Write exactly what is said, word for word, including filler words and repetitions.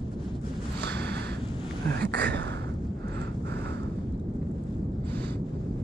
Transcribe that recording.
Так.